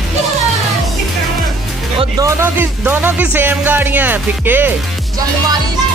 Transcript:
और दोनों की सेम गाड़ियां हैं फिक्के।